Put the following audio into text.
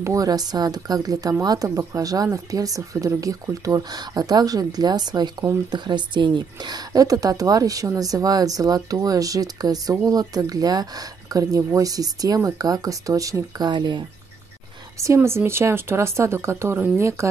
Любой рассады, как для томатов, баклажанов, перцев и других культур, а также для своих комнатных растений. Этот отвар еще называют золотое жидкое золото для корневой системы как источник калия. Все мы замечаем, что рассаду, которую не